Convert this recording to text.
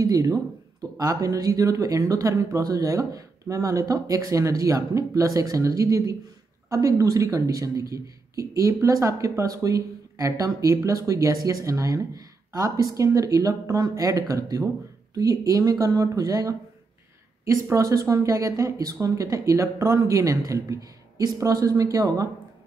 दे रहे हो तो आप एनर्जी दे रहे हो तो एंडोथर्मिक प्रोसेस हो जाएगा। तो मैं मान लेता हूँ एक्स एनर्जी आपने plus x energy दे दी। अब एक दूसरी कंडीशन देखिए कि ए प्लस आपके पास कोई atom, ए प्लस कोई गैसियस एनायन है, आप इसके अंदर इलेक्ट्रॉन ऐड करते हो तो ये ए में कन्वर्ट हो जाएगा। इस प्रोसेस को हम क्या कहते हैं, इसको हम कहते हैं electron gain enthalpy. इस प्रोसेस में क्या होगा,